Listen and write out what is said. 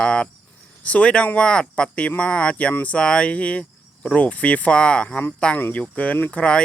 ท สวยดังวาดปฏิมาแจ่มใส รูปฟีฟ้าหำตั้งอยู่เกินใคร